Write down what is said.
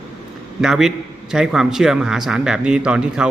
ดาวิดใช้ความเชื่อมหาศาลแบบนี้ตอนที่เขา